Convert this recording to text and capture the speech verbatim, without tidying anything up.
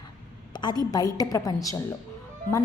అది బయట ప్రపంచంలో. మన.